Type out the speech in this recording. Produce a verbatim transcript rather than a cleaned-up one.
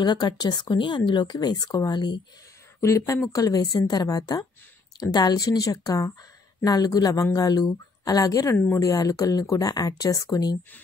Cut చేసుకుని అందులోకి వేసుకోవాలి. ఉల్లిపాయ ముక్కలు వేసిన తర్వాత దాల్చిన చెక్క, నాలుగు లవంగాలు, అలాగే రెండు మూడు యాలకులను కూడా యాడ్ చేసుకుని.